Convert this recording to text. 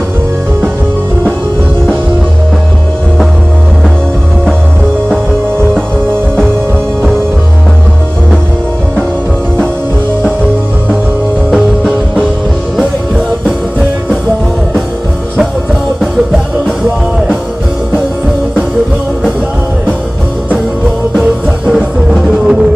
Wake up, dare to fly, shout out your battle cry. This is your own reply to all those suckers in your way.